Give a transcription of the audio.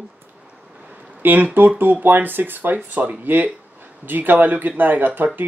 into 2.65, sorry ये g का value कितना आएगा? 32.